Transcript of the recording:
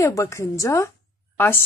Bakınca.